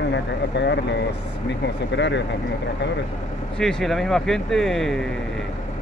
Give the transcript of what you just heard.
A pagar los mismos operarios, los mismos trabajadores? Sí, la misma gente.